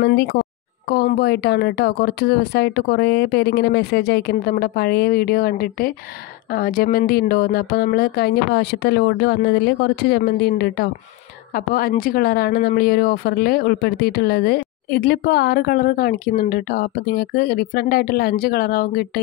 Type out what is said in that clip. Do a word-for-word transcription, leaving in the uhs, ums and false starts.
ജമന്തി കോംബോ ആയിട്ടാണ് കേട്ടോ. കുറച്ച് ദിവസമായിട്ട് കുറേ പേരിങ്ങനെ മെസ്സേജ് അയക്കുന്നത് നമ്മുടെ പഴയ വീഡിയോ കണ്ടിട്ട് ജമന്തി ഉണ്ടോ എന്ന്. അപ്പോൾ നമ്മൾ കഴിഞ്ഞ പ്രാവശ്യത്തെ ലോഡിൽ വന്നതിൽ കുറച്ച് ജമന്തി ഉണ്ട് കേട്ടോ. അപ്പോൾ അഞ്ച് കളറാണ് നമ്മൾ ഈ ഒരു ഓഫറിൽ ഉൾപ്പെടുത്തിയിട്ടുള്ളത്. ഇതിലിപ്പോൾ ആറ് കളർ കാണിക്കുന്നുണ്ട് കേട്ടോ. അപ്പോൾ നിങ്ങൾക്ക് ഡിഫറെന്റ് ആയിട്ടുള്ള അഞ്ച് കളറാവും കിട്ടുക.